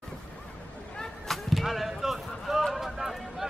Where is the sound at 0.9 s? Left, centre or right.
Centre.